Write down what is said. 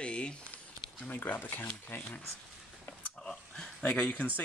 Let me grab the camera, Kate, thanks. Oh, there you go, you can see.